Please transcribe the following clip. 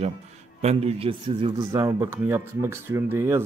Ben de ücretsiz yıldızname bakımı yaptırmak istiyorum diye yazın.